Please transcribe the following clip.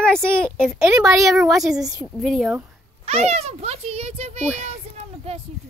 I see, if anybody ever watches this video, I have a bunch of YouTube videos and I'm the best YouTuber.